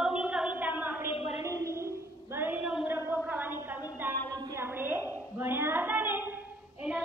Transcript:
અગાઉની કવિતામાં આપણે બરણીનો મુરબ્બો ખાવાની કવિતા વિશે આપણે ભણ્યા હતા ને, એના.